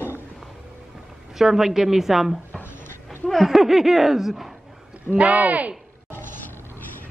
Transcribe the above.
Storm's like, give me some. He is. No. Hey.